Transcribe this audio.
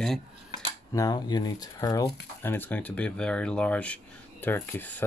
Okay, now you need to hurl, and it's going to be a very large turkey.